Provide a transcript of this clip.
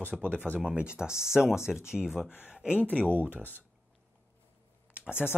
Você poder fazer uma meditação assertiva, entre outras. Se essa